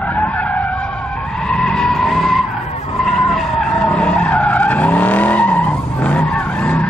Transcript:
(no speech)